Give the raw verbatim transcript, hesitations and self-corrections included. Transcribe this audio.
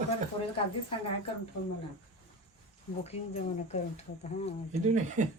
पोरेल आधीच सांगा, हे करून ठेव म्हणा, बुकिंग जमाना करून ठेवतो. हां. इथून.